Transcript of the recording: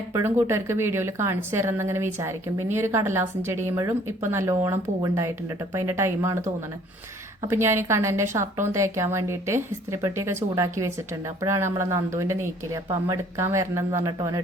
എപ്പോഴും കൂട്ടുകാർക്ക് വീഡിയോയിൽ കാണിച്ചു തരണം എന്നിങ്ങനെ വിചാരിക്കും. പിന്നെ ഈ ഒരു കടലാസും ചെടിയുമ്പോഴും ഇപ്പോൾ നല്ലോണം പൂവുണ്ടായിട്ടുണ്ട് കേട്ടോ. അപ്പോൾ അതിന്റെ ടൈമാണ് തോന്നുന്നത്. അപ്പം ഞാൻ ഈ കണ്ണന്റെ ഷർട്ടും തേക്കാൻ വേണ്ടിയിട്ട് ഇസ്തിരിപ്പെട്ടിയൊക്കെ ചൂടാക്കി വെച്ചിട്ടുണ്ട്. അപ്പോഴാണ് നമ്മളെ നന്ദുവിന്റെ നീക്കല്. അപ്പം അമ്മ എടുക്കാൻ വരണം എന്ന് പറഞ്ഞിട്ട് ഓനെ.